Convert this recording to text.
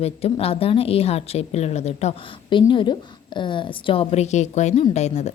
അതാണ് ഈ ഹാർട്ട് ഷേപ്പിലുള്ളത് കേട്ടോ. പിന്നെ ഒരു സ്ട്രോബെറി കേക്കുമായിരുന്നു ഉണ്ടായിരുന്നത്.